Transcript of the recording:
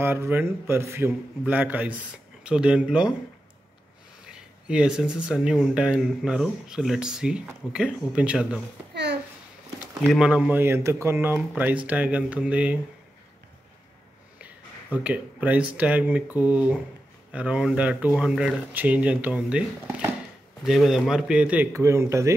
Arvind perfume black ice. So దీంట్లో ఈ essences అన్నీ ఉంటాయంటున్నారు. So let's see. Okay, open చేద్దాం. ఇది మనం ఎంత కొన్నాం, ప్రైస్ ట్యాగ్ ఎంత ఉంది? Okay, price tag మీకు అరౌండ్ 200 చేంజ్ ఎంత ఉంది. దీని మీద ఎంఆర్పి అయితే ఎక్కువే ఉంటుంది.